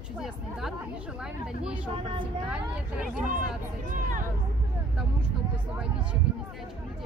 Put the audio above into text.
Чудесной даты и желаем дальнейшего процветания этой организации, тому, чтобы слабовидящих и незрячих людей.